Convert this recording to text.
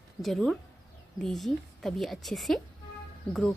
ज़रूर दीजिए, तभी अच्छे से ग्रो।